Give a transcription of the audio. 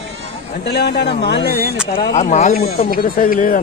అంటలేమంటే mall మొత్తం ఒకటే size లేదు.